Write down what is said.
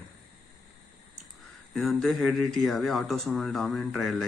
இது வந்து ஹெரிடிட்டியாகவே autosomal dominant ட்ரையலில்.